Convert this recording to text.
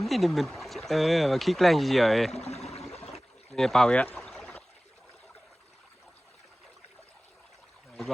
นี่มัน มาขี้แกล้งเฉยๆ นี่เป่าอีกแล้ว